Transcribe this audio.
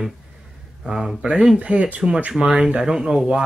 But I didn't pay it too much mind. I don't know why.